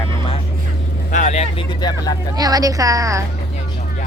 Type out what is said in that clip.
มา ข้าวแรงนี่กุญแจเป็นรัดกัน เนี่ยสวัสดีค่ะ ใหญ่พี่น้อง